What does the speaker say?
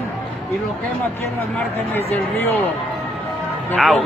Y lo quema aquí en las márgenes del río.